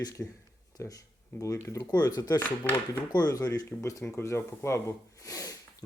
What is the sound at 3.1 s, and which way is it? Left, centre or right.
Speech, left.